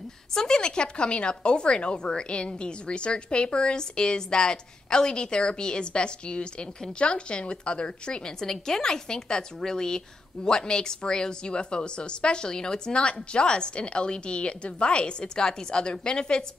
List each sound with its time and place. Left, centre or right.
0.3 s speech: left
8.4 s a woman's voice: centre